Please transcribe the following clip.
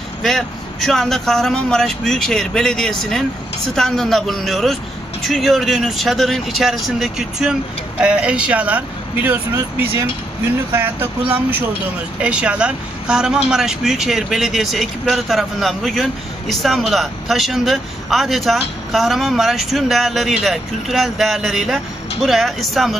Ve şu anda Kahramanmaraş Büyükşehir Belediyesi'nin standında bulunuyoruz. Şu gördüğünüz çadırın içerisindeki tüm eşyalar biliyorsunuz bizim günlük hayatta kullanmış olduğumuz eşyalar Kahramanmaraş Büyükşehir Belediyesi ekipleri tarafından bugün İstanbul'a taşındı. Adeta Kahramanmaraş tüm değerleriyle, kültürel değerleriyle buraya İstanbul'a.